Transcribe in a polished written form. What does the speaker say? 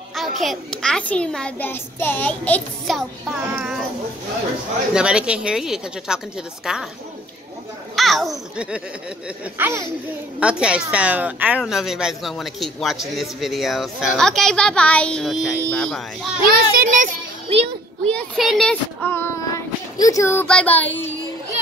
Okay, I see my best day. It's so fun. Nobody can hear you because you're talking to the sky. Oh. I don't Okay, so I don't know if anybody's going to want to keep watching this video. So okay, bye-bye. Okay, bye-bye. We will send this on YouTube. Bye-bye.